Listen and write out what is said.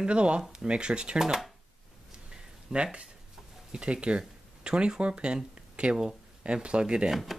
Into the wall and make sure it's turned on. Next, you take your 24-pin cable and plug it in.